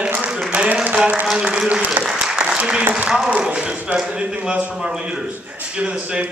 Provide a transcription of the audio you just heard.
Denver demands that kind of leadership. It should be intolerable to expect anything less from our leaders, given the safety.